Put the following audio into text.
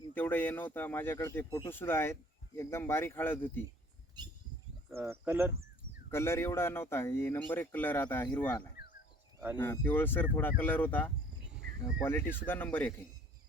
तेवढं हे नव्हतं. माझ्याकडे ते फोटोसुद्धा आहेत. एकदम बारीक हळद होती. कलर? कलर एवढा नव्हता. हे नंबर एक कलर आता हिरवा आला. आणि पिवळसर थोडा कलर होता. क्वालिटीसुद्धा नंबर एक आहे.